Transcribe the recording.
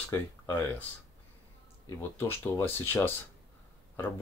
АЭС. И вот то, что у вас сейчас работает.